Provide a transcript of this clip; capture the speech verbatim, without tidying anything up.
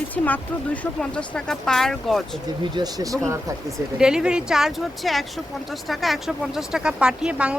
দিচ্ছি মাত্র দুইশো পঞ্চাশ টাকা পার গজ। এই যে ভিডিওর শেষ কালার থাকতেছে এটা। ডেলিভারি চার্জ হচ্ছে একশো পঞ্চাশ টাকা। একশো পঞ্চাশ টাকা পাঠিয়ে বাংলা।